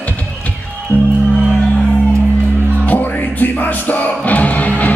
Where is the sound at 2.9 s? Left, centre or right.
Left.